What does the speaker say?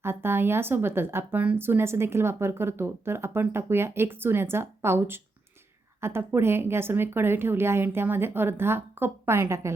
आता यासोबतच आपण चुन्याचा देखील वापर करतो, तर आपण टाकूया एक चुन्याचा पाऊच. आता पुढे गॅसवर मी कढई ठेवली आहे आणि त्यामध्ये अर्धा कप पाणी टाकायला.